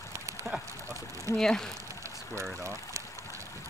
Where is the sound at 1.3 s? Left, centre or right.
Centre.